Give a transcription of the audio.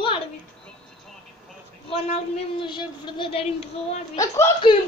O árbitro. Ronaldo mesmo no jogo verdadeiro empurrou o árbitro. É claro que.